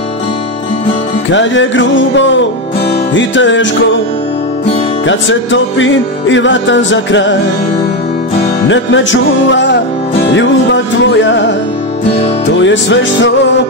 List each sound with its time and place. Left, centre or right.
1.3 s music: left
5.0 s music: left
8.6 s music: left
12.6 s music: left